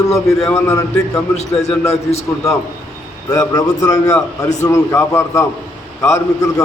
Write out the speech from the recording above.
మీరు ఏమన్నారంటే కమ్యూనిస్టుల ఎజెండా తీసుకుంటాం, ప్రభుత్వ రంగ పరిశ్రమలు కాపాడుతాం, కార్మికులకు.